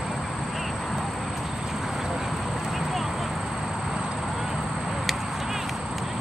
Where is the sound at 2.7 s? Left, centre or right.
Centre.